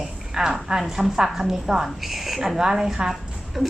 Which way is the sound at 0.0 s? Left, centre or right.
Centre.